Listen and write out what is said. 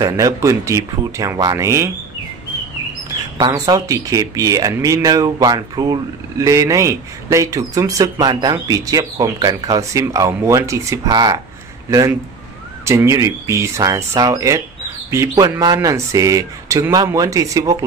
သႂ်ႇၼႂ်းပိုၼ်ႉတီႈၽရူးထႅင်ႈဝႃႈၼႆ။ ပၢင်သဝ်း DKBA ဢၼ်မီးၼႂ်းဝၢၼ်ႈၽရူးလေးၼႆႉ လႆႈထုၵ်ႇၸုမ်းသိုၵ်းမၢၼ်ႈတင်း BGF ႁူမ်ႈၵၼ်ၶဝ်ႈသိမ်းဢဝ် မိူဝ်ႈဝၼ်းထီႉ 15 လိူၼ်ၸၼ်ႇဝႃႇရီႇ ပီ 2021 ပီပူၼ်ႉမႃးၼၼ်ႉသေ ထိုင်မႃးမိူဝ်ႈဝၼ်းထီႉ 16